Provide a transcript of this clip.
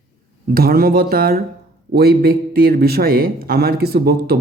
ধর্মাবতার ওই ব্যক্তির বিষয়ে আমার কিছু বক্তব্য।